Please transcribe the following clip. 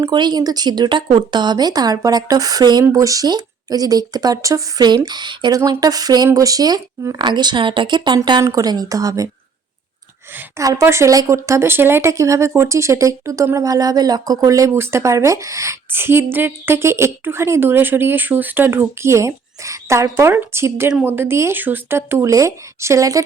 করেই কিন্তু ছিদ্রটা করতে হবে। তারপর একটা ফ্রেম বসিয়ে, ওই যে দেখতে পাচ্ছ ফ্রেম, এরকম একটা ফ্রেম বসিয়ে আগে সায়াটাকে টান টান করে নিতে হবে। তারপর সেলাই করতে হবে। সেলাইটা কিভাবে করছি সেটা একটু তোমরা ভালোভাবে লক্ষ্য করলেই বুঝতে পারবে। ছিদ্রের থেকে একটুখানি দূরে সরিয়ে সুচটা ঢুকিয়ে তারপর ছিদ্রের মধ্যে দিয়ে সুচটা তুলে সেলাইটা।